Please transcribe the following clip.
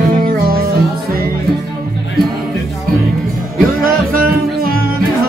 All the same. You love someone.